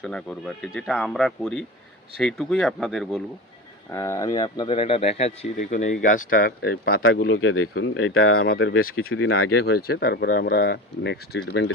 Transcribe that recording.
আলোচনা করবো আর কি, যেটা আমরা করি সেইটুকুই আপনাদের বলবো। আমি আপনাদের এটা দেখাচ্ছি, দেখুন এই গাছটার এই পাতাগুলোকে দেখুন, এটা আমাদের বেশ কিছুদিন আগে হয়েছে, তারপরে আমরা নেক্সট ট্রিটমেন্ট।